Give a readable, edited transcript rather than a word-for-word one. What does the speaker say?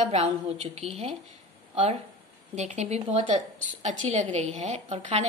Brown हो चुकी है और देखने में बहुत अच्छी लग रही है और खाने।